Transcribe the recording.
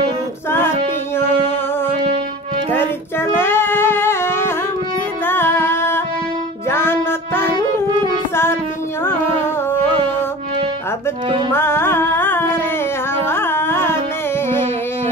साथियों, कर चले हम फिदा जान तन साथियों, अब तुम्हारे हवाले।